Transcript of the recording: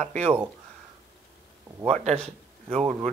Fuel. What does those